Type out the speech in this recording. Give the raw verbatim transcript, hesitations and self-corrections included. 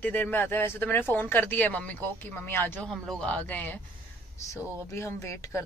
कितनी देर में आते हैं। वैसे तो मैंने फोन कर दिया है मम्मी को कि मम्मी आ जाओ, हम लोग आ गए हैं। सो, अभी हम वेट कर।